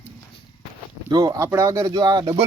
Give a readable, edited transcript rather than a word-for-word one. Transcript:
જો આપણે આગળ જો આ ડબલ.